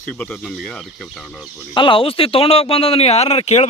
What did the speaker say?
ಬರ್ತದೆ ನಮಗೆ, ಅದಕ್ಕೆ ತಗೊಂಡೋಗಿ ಬಂದಿದ್ವಿ. ಅಲ್ಲ, ಔಷಧಿ ತೊಗೊಂಡೋಗಿ ಬಂದ್ರೆ ನೀವು ಯಾರನ್ನಾರು ಕೇಳ.